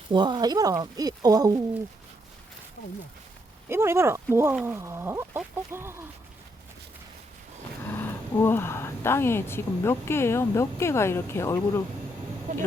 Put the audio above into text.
와, 이봐라. 와우. 이봐라, 이봐라. 와. 우와, 땅에 지금 몇 개예요? 몇 개가 이렇게 얼굴을.